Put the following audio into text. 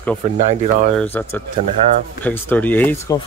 Go for $90. That's a 10.5. Pegasus 38 is going for